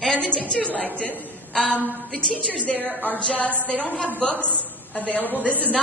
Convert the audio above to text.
And the teachers liked it. The teachers there are just, they don't have books available. This is not.